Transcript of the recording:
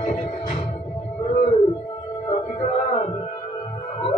Uy, kape ka.